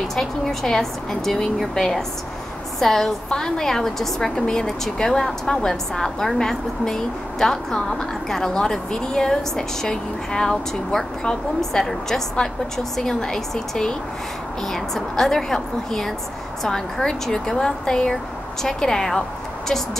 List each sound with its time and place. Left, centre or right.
0.1 s a woman's voice: centre